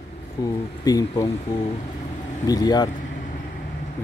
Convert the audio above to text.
Cu ping-pong, cu biliard.